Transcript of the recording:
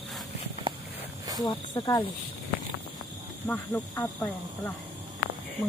Kuat sekali. Makhluk apa yang telah